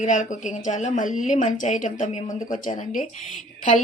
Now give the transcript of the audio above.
Cooking ఛానల్లో మళ్ళీ మంచి ఐటెంతో మేము ముందుకు వచ్చానండి.